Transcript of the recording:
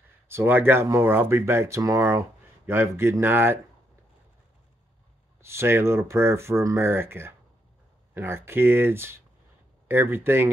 So I got more. I'll be back tomorrow. Y'all have a good night. Say a little prayer for America and our kids, everything.